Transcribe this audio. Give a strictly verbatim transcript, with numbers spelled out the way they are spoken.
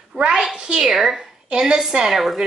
Right here in the center, we're gonna